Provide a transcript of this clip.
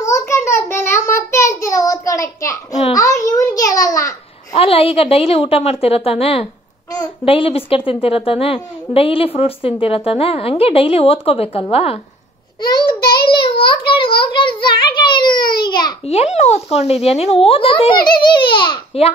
ಓದ್ಕೊಂಡು ಹೋದ್ಮೇಲೆ ಮತ್ತೆ ಹೇಳ್ತೀರ ಓದ್ಕೊಳಕ್ಕೆ, ಅವಾಗ ಇವನ್ ಕೇಳಲ್ಲ. ಅಲ್ಲ, ಈಗ ಡೈಲಿ ಊಟ ಮಾಡ್ತಿರತ್ತಾನೆ, ಡೈಲಿ ಬಿಸ್ಕೆಟ್ ತಿಂತಿರತ್ತಾನೆ, ಡೈಲಿ ಫ್ರೂಟ್ಸ್ ತಿಂತಿರತ್ತಾನೆ, ಹಂಗೆ ಡೈಲಿ ಓದ್ಕೋಬೇಕಲ್ವಾ? ನಂಗೆ ಡೈಲಿ ಓದ್ಕೊಂಡು ಓದ್ಕೊಂಡು ಸಾಕಾಗಿಲ್ಲ ನನಗೆ. ಎಲ್ಲಿ ಓದ್ಕೊಂಡಿದ್ಯಾ ನೀನು? ಓದೋದೇ ಓದ್ಕೊಂಡಿದೀವಿ.